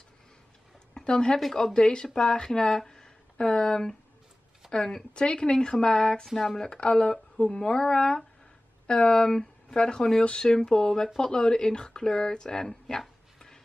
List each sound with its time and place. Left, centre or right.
0.9 s speech: left
2.9 s a sound: left
4.7 s speech: centre
6.2 s speech: centre
6.7 s speech: left
7.3 s speech: centre